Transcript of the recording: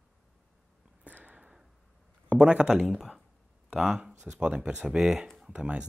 A boneca tá limpa, tá? Vocês podem perceber, não tem mais